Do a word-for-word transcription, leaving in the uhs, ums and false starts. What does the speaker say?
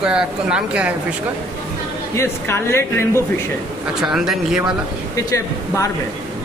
नाम क्या है फिश का? ये Scarlett rainbow fish है। अच्छा, एंड then ये वाला? ये बार्ब है।